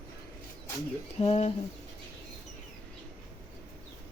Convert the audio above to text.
হ্যাঁ হ্যাঁ।